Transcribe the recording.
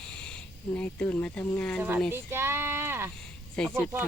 นายตูนมาทำงาน สวัสดีจ้า ใส่ชุดท